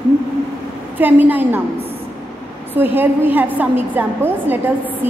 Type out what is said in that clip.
Feminine nouns. So here we have some examples. Let us see.